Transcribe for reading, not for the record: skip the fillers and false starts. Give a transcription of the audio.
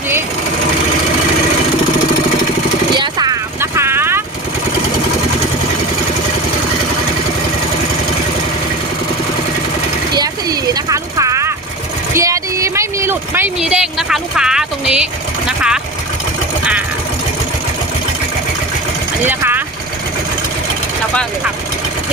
นี้ เกียร์3นะคะ เกียร์4นะคะ ลูกค้า เกียร์ดีไม่มีหลุดไม่มีเด้งนะคะ ลูกค้าตรงนี้นะคะ อันนี้นะคะ เราก็ขับ